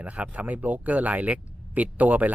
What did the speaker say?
นะครับทำให้โบรกเกอร์รายเล็กปิดตัวไป